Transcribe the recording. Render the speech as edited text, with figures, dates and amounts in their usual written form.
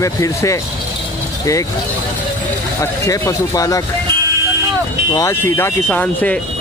फिर से एक अच्छे पशुपालक, तो आज सीधा किसान से।